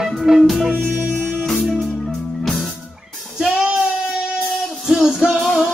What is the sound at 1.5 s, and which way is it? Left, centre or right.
Music, centre.